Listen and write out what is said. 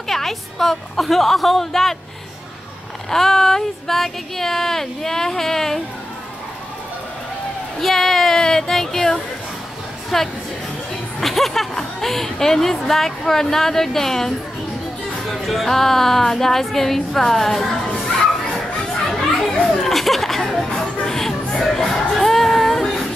Okay, I spoke all that. Oh, he's back again. Yay. Yay, thank you. Chuck. And he's back for another dance. Ah, that's gonna be fun.